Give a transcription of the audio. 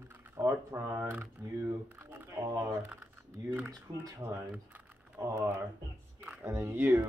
R prime, U, R, U 2 times, R, and then U.